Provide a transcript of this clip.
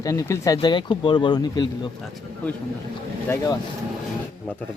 এটা নিপিল চার জায়গায় খুব বড় বড় নিপিলগুলো। আচ্ছা। খুবই সুন্দর জায়গাও আছে। মাথাটা।